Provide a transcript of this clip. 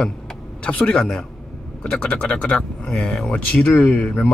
잡소리가 안 나요. 끄덕끄덕끄덕끄덕. 예, 뭐 쥐를 몇